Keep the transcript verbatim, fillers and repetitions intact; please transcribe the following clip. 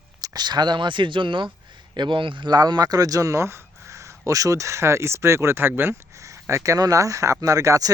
সাদা মাছির জন্য এবং লাল মাকড়ের জন্য ওষুধ স্প্রে করে থাকবেন, কেননা আপনার গাছে।